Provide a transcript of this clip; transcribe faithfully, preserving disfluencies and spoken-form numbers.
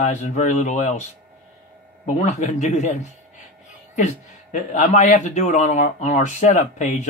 And very little else. But we're not gonna do that because I might have to do it on our on our setup page.